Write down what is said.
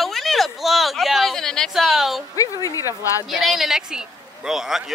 We need a vlog, yo. Our boys in the next So we really need a vlog. Yeah, they in the next heat. Bro,